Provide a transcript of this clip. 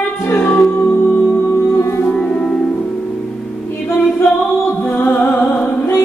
Too, even though the